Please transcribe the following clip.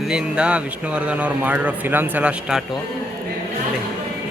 ಇಲ್ಲಿಂದ ವಿಷ್ಣುವರ್ಧನ್ ಅವ್ರು ಮಾಡಿರೋ ಫಿಲಮ್ಸ್ ಎಲ್ಲ ಸ್ಟಾರ್ಟು ನೋಡಿ.